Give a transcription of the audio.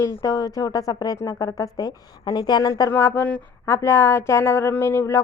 तो छोटासा प्रयत्न करत असते. आणि त्यानंतर मग आपण आपल्या चॅनलवर मिनी ब्लॉग.